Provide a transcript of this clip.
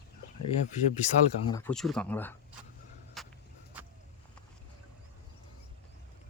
বিশাল কাঁকড়া, প্রচুর কাঁকড়া।